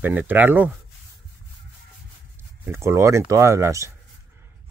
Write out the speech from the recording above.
Penetrarlo. El color en todas las.